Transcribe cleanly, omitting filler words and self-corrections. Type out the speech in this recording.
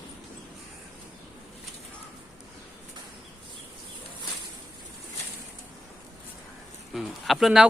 आपलं नाव?